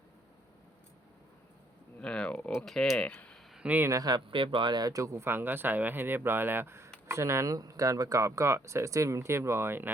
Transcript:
โอเค นี่นะครับ เรียบร้อยแล้วจุกหูฟังก็ใส่ไว้ให้เรียบร้อยแล้ว เพราะฉะนั้นการประกอบก็เสร็จสิ้นเป็นที่เรียบร้อยนะ